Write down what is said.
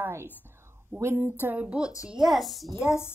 Winter boots. Yes, yes.